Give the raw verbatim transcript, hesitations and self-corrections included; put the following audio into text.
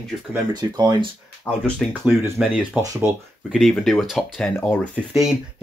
Of commemorative coins. I'll just include as many as possible. We could even do a top ten or a fifteen.